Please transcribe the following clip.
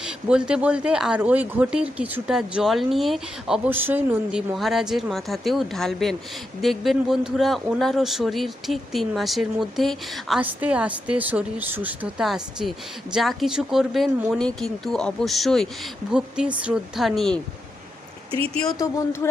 বলতে বলতে আর ওই ঘটির কিছুটা জল নিয়ে অবশ্যই নন্দী মহারাজের মাথাতেও ঢালবেন। দেখবেন বন্ধুরা, ওনারও শরীর ঠিক 3 মাসের মধ্যেই আস্তে আস্তে শরীর সুস্থতা আসছে। যা কিছু করবেন মনে কিন্তু অবশ্যই ভক্তি শ্রদ্ধা নিয়ে। তৃতীয়ত বন্ধুরা।